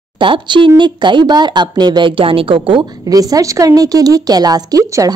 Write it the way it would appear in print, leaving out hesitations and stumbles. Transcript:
तब चीन ने कई बार अपने वैज्ञानिकों को रिसर्च करने के लिए कैलाश की चढ़ाई।